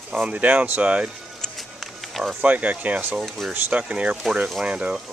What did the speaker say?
On the downside, our flight got canceled. We were stuck in the airport at Orlando.